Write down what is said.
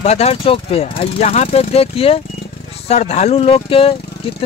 भदहर चौक पे। यहाँ पे देखिए श्रद्धालु लोग के कितने।